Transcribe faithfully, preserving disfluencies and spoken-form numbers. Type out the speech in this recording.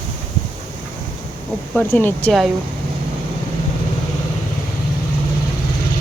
ઉપરથી નીચે આવ્યું.